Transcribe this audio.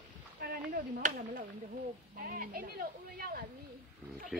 အဲ့ဒါနင်တို့ဒီမှာလာမလောက်ဘူးဟို အိမ်မလို့ဦးလေးရောက်လာပြီ။